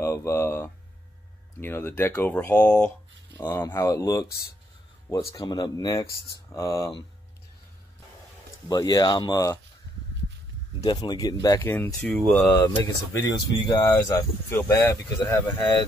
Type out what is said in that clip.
Of you know, the deck overhaul, how it looks, what's coming up next. But yeah, I'm definitely getting back into making some videos for you guys. I feel bad because I haven't had